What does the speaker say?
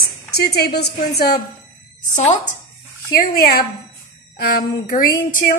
2 tablespoons of salt. Here we have green chili.